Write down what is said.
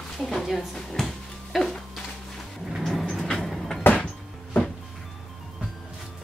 I think I'm doing something right. Oh.